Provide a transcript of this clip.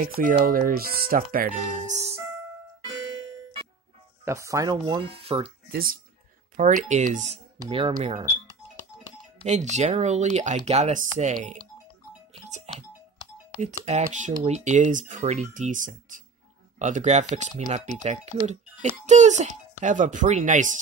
Thankfully, though, there's stuff better than this. The final one for this part is Mirror Mirror. And generally, I gotta say, it actually is pretty decent. While the graphics may not be that good, it does have a pretty nice